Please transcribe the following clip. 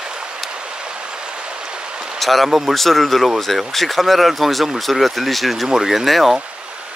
잘 한번 물소리를 들어보세요. 혹시 카메라를 통해서 물소리가 들리시는지 모르겠네요.